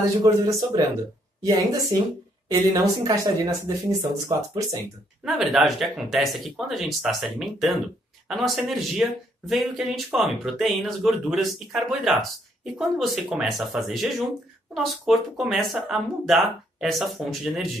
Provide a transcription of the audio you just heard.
De gordura sobrando. E ainda assim, ele não se encaixaria nessa definição dos 4%. Na verdade, o que acontece é que quando a gente está se alimentando, a nossa energia vem do que a gente come, proteínas, gorduras e carboidratos. E quando você começa a fazer jejum, o nosso corpo começa a mudar essa fonte de energia.